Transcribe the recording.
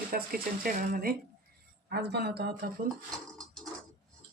गीतास kitchen चॅनलमध्ये आज बनवत आहोत आपण.